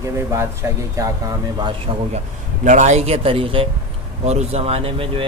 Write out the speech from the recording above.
कि भाई बादशाह के क्या काम है, बादशाह को क्या, लड़ाई के तरीक़े। और उस ज़माने में जो है।